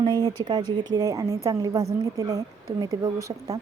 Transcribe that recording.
नये ह्याची काळजी घेतलेली आहे आणि चांगली भाजून घेतलेली आहे. तुम्ही ते बघू शकता.